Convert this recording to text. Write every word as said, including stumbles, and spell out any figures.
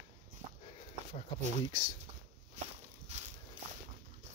for a couple of weeks.